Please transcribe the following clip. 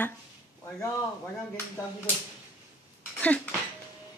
晚上给你当被。哼。